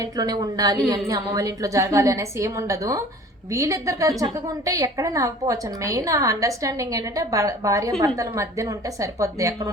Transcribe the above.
ఇంట్లోనే ఉండాలి, అన్ని అమ్మ వాళ్ళ ఇంట్లో జరగాలి అనేసి ఏముండదు. వీళ్ళిద్దరు చక్కగా ఉంటే ఎక్కడైనా ఆగిపోవచ్చు. మెయిన్ అండర్స్టాండింగ్ ఏంటంటే భార్య భర్తల మధ్యన ఉంటే సరిపోద్ది, ఎక్కడ.